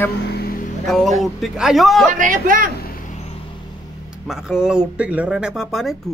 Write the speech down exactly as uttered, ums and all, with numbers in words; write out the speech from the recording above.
Keludik, ayo. Bang, rene, Bang. Mak keludik lho, renek papane, Bu.